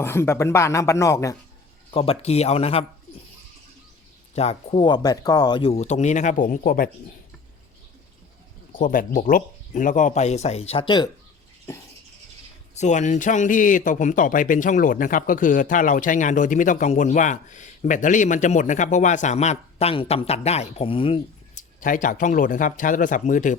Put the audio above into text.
แบบบ้านๆนะบ้านนอกเนี่ย ก็บัดกรีเอานะครับ จากขั้วแบตก็อยู่ตรงนี้นะครับ ผมขั้วแบตบวกลบ แล้วก็ไปใส่ charger ส่วนช่องที่ต่อผมต่อไปเป็นช่องโหลดนะครับ ก็คือถ้าเราใช้งานโดยที่ไม่ต้องกังวลว่าแบตเตอรี่มันจะหมดนะครับ เพราะว่าสามารถตั้งต่ำตัดได้ ผมใช้จากช่องโหลดนะครับชาร์จโทรศัพท์มือถือ